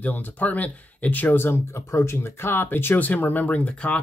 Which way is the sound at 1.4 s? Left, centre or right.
Left.